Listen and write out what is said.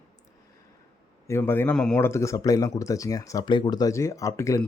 இப்போ பார்த்தீங்கன்னா நம்ம மோடத்துக்கு சப்ளைலாம் கொடுத்தாச்சுங்க. சப்ளை கொடுத்தாச்சு. ஆப்டிக்கல்.